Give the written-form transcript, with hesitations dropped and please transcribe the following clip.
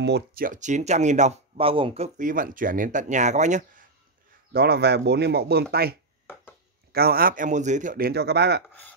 1.900.000 đồng, bao gồm cước phí vận chuyển đến tận nhà các bác nhé. Đó là về 4 cái mẫu bơm tay cao áp em muốn giới thiệu đến cho các bác ạ.